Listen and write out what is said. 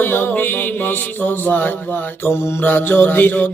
নবী মোস্তফায়, তোমরা যদি।